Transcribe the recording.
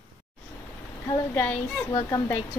Hello guys, welcome back to